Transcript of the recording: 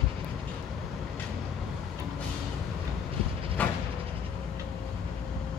(no speech)